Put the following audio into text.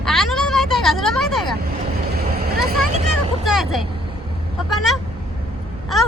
अनुला माहित आहे का? तुला माहित आहे का? तुला सांगितलं का कुठं जायचंय पप्पा ना?